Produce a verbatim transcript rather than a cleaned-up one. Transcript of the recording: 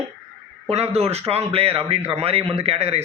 One of the ஒரு strong player அப்படின்ற மாதிரி வந்து கேட்டகரைஸ்.